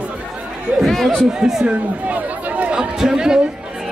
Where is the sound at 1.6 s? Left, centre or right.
Right.